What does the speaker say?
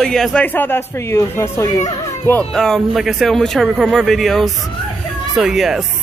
Yes, I saw that's for you. That's for you. Well, like I said, I'm gonna try to record more videos. So yes.